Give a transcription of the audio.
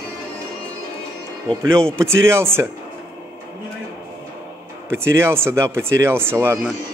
Оп, Лёва потерялся. Потерялся, да, потерялся, ладно.